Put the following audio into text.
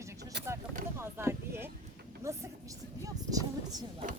Çocuklar kapatamazlar diye nasıl gitmiştik biliyor musun? Çığlık çığlığa.